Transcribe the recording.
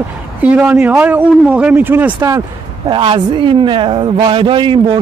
ایرانی های اون موقع می‌تونستن از این واحدهای این.